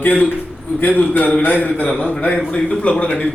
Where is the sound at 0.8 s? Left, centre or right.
Left.